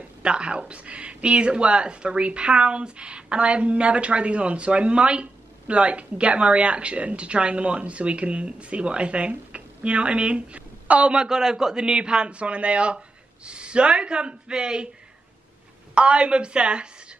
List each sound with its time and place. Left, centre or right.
0.2 s speech: right
11.1 s speech: centre
15.9 s speech: right